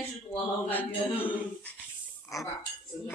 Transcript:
吃多了，我感觉。好吧。